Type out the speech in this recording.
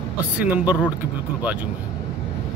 80 number road के बिल्कुल बाजू में है।